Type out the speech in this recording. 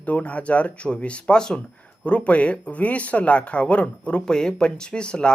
2024 पासून रुपये 20 लाखावरून रुपये 25 लाख.